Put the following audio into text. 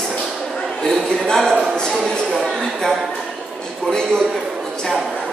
Pero en general la atención es gratuita y con ello hay que aprovecharla.